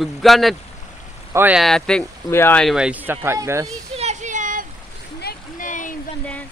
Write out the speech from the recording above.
We're gonna... Oh yeah, I think we are anyway, stuff like this. You should actually have nicknames on dance.